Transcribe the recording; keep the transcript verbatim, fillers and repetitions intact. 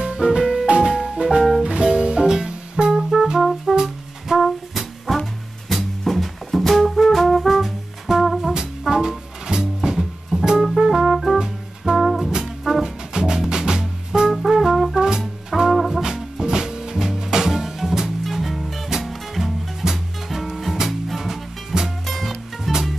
(no speech)